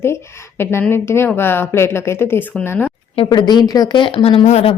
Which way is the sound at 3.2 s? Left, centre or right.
Left.